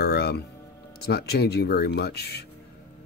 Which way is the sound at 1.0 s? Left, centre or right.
Left.